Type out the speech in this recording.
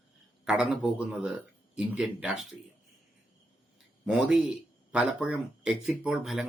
കടന്നു പോകുന്നത് ഇന്ത്യൻ രാഷ്ട്രീയം. മോദി പലപ്പോഴും എക്സിറ്റ് പോൾ ഫലങ്ങൾ.